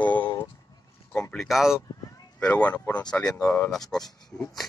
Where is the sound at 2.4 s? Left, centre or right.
Centre.